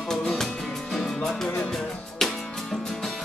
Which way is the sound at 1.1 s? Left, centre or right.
Centre.